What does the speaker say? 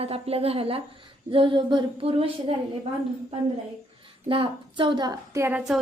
आपल्या घराला जवळजवळ भरपूर वर्ष झालेले बांधून, 15 एक 10 14 13 14.